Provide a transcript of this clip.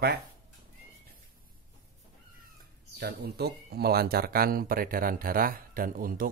Dan untuk melancarkan peredaran darah dan untuk